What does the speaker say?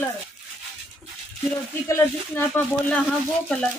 फिरोजी कलर जिसने आप बोला हाँ वो कलर।